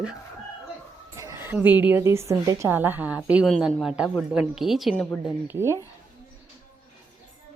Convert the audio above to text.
Video తీస్తుంటే చాలా హ్యాపీగా ఉందన్నమాట బుడ్డోనికి, చిన్న బుడ్డోనికి.